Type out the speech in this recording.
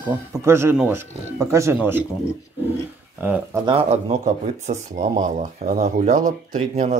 Покажи ножку, покажи ножку. Она одно копытце сломала. Она гуляла 3 дня назад.